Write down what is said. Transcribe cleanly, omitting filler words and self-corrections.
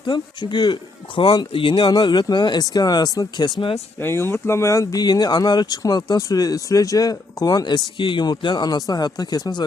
Çünkü kovan yeni ana üretmeden eski ana arasını kesmez. Yani yumurtlamayan bir yeni ana arı çıkmadıktan sürece kovan eski yumurtlayan anasını hayatta kesmez.